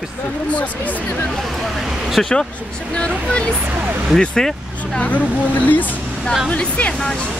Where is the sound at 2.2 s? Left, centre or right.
Centre.